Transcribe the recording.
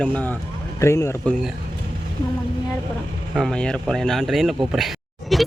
Train வரப்போகுதுங்க. ஆமாம், நீங்கள் ஏற போகிறோம். ஆமாம், ஏற போகிறேன். நான் ட்ரெயினில் போகிறேன்.